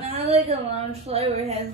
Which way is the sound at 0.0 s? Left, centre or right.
Centre.